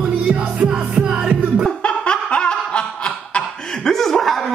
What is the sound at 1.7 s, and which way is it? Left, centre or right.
Snicker, left.